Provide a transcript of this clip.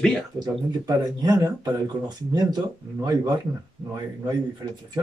Totalmente. Para jnana, para el conocimiento, no hay varna, no hay diferenciación.